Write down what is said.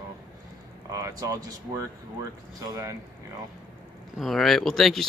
So it's all just work, work till then, you know. All right. Well, thank you.